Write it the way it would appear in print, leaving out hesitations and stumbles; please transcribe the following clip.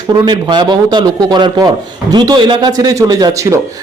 বিস্ফোরণের ভয়াবহতা লক্ষ্য করার পর দ্রুত এলাকা ছেড়ে চলে যাচ্ছিল।